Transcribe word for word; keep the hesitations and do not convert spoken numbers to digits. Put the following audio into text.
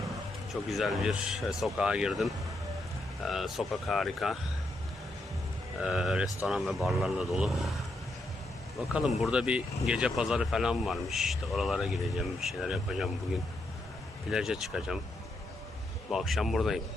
Çok güzel bir e, sokağa girdim. Ee, sokak harika. Ee, restoran ve barlarla dolu. Bakalım, burada bir gece pazarı falan varmış. İşte oralara gideceğim, bir şeyler yapacağım bugün. Plaja çıkacağım. Bu akşam buradayım.